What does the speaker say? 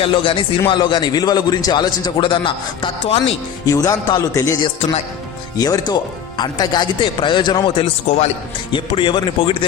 కానీ సినిమాల్లో కానీ విలువల గురించి ఆలోచించకూడదన్న తత్వాన్ని ఈ ఉదాంతాలు తెలియజేస్తున్నాయి. ఎవరితో అంటగాగితే ప్రయోజనమో తెలుసుకోవాలి. ఎప్పుడు ఎవరిని పొగిడితే.